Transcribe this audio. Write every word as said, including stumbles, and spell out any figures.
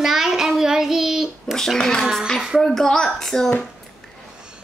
Nine and we already washed our hands. I forgot, so.